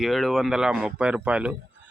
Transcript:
730 రూపాయలు.